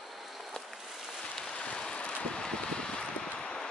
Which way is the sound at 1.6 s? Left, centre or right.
Left.